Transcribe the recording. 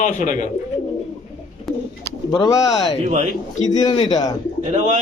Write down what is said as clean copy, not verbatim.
900 টাকা। বড় ভাই। জি ভাই। কি দিলেন এটা? এটা ভাই।